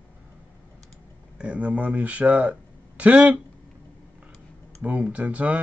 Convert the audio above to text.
And the money shot 10. Boom, 10 times.